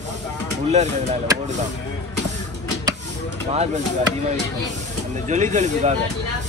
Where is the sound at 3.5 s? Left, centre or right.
Centre.